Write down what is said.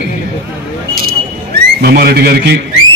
బ్రహ్మారెడ్డి గారికి.